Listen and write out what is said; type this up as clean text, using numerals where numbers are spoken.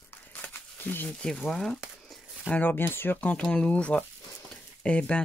Qui j'ai été voir. Alors bien sûr, quand on l'ouvre, eh ben